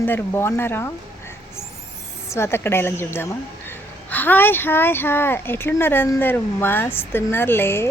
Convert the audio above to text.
అందరు బాగున్నారా? స్వాతక్క dialogue చెప్దామా? Hi hi hi, ఎట్లున్నారు అందరు? మస్తున్నారులే.